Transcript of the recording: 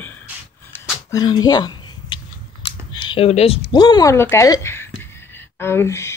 But yeah. Here it is. One more look at it.